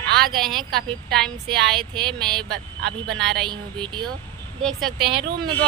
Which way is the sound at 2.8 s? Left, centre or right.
Right.